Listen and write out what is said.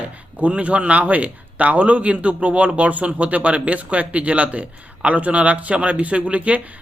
ঘূর্ণিঝড় না হয়ে, তাহলেও কিন্তু প্রবল বর্ষণ হতে পারে বেশ কয়েকটি জেলাতে। আলোচনা রাখছি আমরা বিষয়গুলিকে।